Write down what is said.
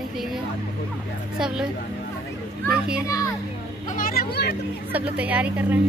देख लीजिए सब लोग, देखिए सब लोग तैयारी कर रहे हैं।